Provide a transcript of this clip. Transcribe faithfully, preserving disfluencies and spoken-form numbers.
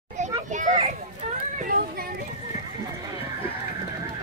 Yeah.